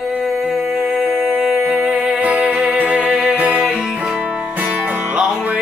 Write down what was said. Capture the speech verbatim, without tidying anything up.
A long way.